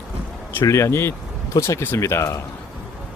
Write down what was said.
줄리안이 도착했습니다.